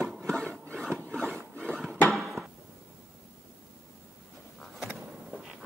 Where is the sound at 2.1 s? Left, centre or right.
Centre.